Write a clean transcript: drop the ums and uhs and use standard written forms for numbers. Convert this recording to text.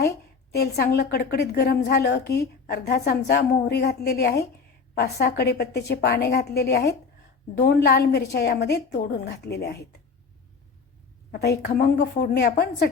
तेल चांगलं कडकडीत गरम झालं की अर्धा चमचा मोहरी घातलेली आहे, 5-6 कढीपत्त्याचे पाने घातलेली आहेत, 2 लाल मिरच्या यामध्ये तोडून घातलेल्या आहेत. आता ही खमंग फोडणी आपण.